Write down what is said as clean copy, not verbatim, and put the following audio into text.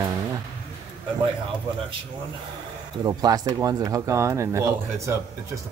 Yeah. I might have an extra one. Little plastic ones that hook on and well, it's just a